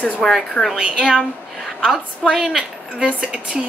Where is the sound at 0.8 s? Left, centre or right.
Centre.